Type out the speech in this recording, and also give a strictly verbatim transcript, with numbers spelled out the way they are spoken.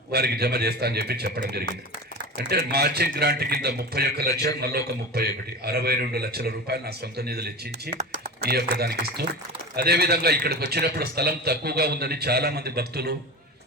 వారికి జమ చేస్తా అని చెప్పి చెప్పడం జరిగింది. అంటే మ్యాచింగ్ గ్రాంట్ కింద ముప్పై ఒక్క లక్షలు, మళ్ళీ ఒక ముప్పై ఒకటి, అరవై రెండు లక్షల రూపాయలు నా సొంత నిధులు ఇచ్చించి ఈ యొక్క దానికి ఇస్తూ, అదేవిధంగా ఇక్కడికి వచ్చినప్పుడు స్థలం తక్కువగా ఉందని చాలా మంది భక్తులు.